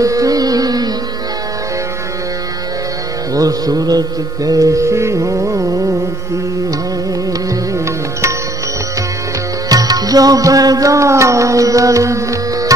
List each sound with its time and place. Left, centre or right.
0.0 s music: right
3.3 s music: right
4.5 s carnatic music: right
7.7 s music: right
9.7 s music: right